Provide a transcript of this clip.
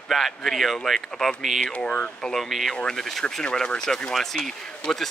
That video like above me or below me or in the description or whatever. So if you want to see what this